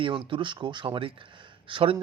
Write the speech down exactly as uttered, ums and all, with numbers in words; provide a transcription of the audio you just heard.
এবং তুরস্ক সামরিক সরঞ্জাম।